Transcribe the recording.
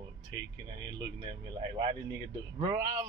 Taking and he looking at me like, why did nigga do it? Bro, I'm